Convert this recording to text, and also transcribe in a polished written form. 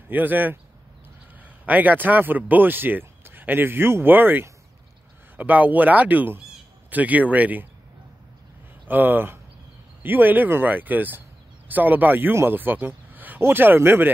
You know what I'm saying? I ain't got time for the bullshit. And if you worry about what I do to get ready, you ain't living right, because it's all about you, motherfucker. I want y'all to remember that.